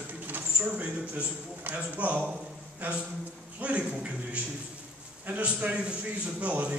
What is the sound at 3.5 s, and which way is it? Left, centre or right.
Speech, right.